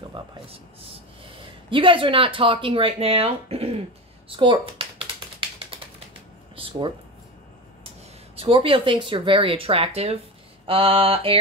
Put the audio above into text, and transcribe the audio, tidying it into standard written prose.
About Pisces. You guys are not talking right now. Scorpio thinks you're very attractive. Air.